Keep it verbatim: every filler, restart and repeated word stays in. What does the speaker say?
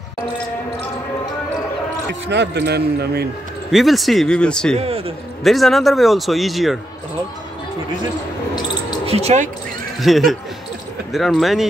If not, then, then I mean, We will see, we will see. Yeah, the, There is another way also, easier. Uh-huh. Which one is it? Hitchhike? There are many.